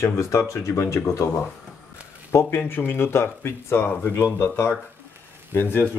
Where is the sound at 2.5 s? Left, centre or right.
Left.